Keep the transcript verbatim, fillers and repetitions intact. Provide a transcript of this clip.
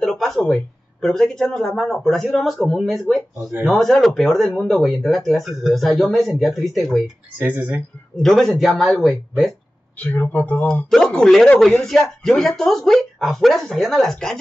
Te lo paso, güey. Pero pues hay que echarnos la mano. Pero así duramos como un mes, güey. Ok. No, eso era lo peor del mundo, güey, entrar a clases, güey. O sea, yo me sentía triste, güey. Sí, sí, sí. Yo me sentía mal, güey, ¿ves? Che, grupo todo. Todo culero, güey. Yo decía, yo veía a todos, güey, afuera se salían a las canchas.